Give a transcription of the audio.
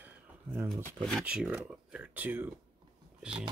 And let's put Ichiro up there too. Is he